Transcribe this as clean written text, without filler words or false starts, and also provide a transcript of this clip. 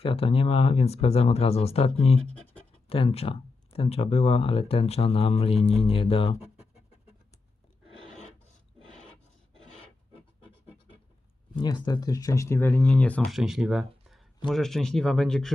Kwiata nie ma, więc sprawdzamy od razu ostatni. Tęcza. Tęcza była, ale tęcza nam linii nie da. Niestety szczęśliwe linie nie są szczęśliwe. Może szczęśliwa będzie.